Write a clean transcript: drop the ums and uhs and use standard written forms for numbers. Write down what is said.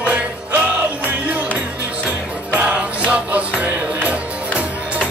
Away, you'll hear me sing, we're bound for South Australia.